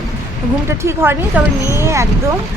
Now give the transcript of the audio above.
ঘুমটা ঠিক হয়নি, তবে মেয়ে একদম।